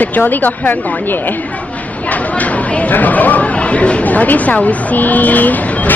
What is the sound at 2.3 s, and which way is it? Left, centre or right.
Speech, left.